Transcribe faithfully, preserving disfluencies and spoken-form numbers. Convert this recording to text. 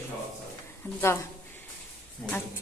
Да. А.